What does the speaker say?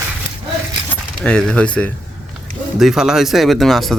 এই যে হয়েছে, দুই ফালা হয়েছে। এবার তুমি আস্তে।